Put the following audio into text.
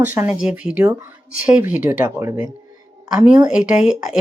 মোশনে যে ভিডিও, সেই ভিডিওটা করবেন। আমিও এটাই।